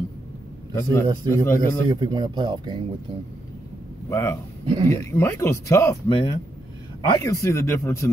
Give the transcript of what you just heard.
Let's see if we win a playoff game with them. Wow. Yeah, Michael's tough, man. I can see the difference in